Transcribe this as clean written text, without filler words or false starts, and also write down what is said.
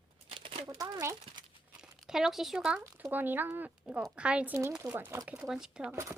그리고 떡메 갤럭시 슈가 두 권이랑 이거 가을 지민 두 권, 이렇게 두 권씩 들어가요.